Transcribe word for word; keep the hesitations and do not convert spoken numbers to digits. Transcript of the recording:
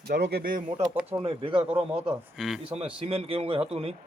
ધારો કે બે મોટા પથ્થરોને ભેગા કરવામાં આવતા, એ સમયે સિમેન્ટ કે એવું કંઈ હતું નહીં.